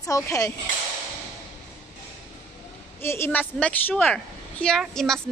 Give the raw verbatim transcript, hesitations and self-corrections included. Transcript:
Okay. It, it must make sure here it must.